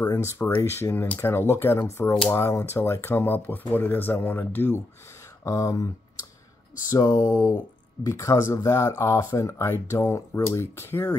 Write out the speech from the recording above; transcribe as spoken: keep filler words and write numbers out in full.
For inspiration and kind of look at them for a while until I come up with what it is I want to do. Um, so because of that, often I don't really carry.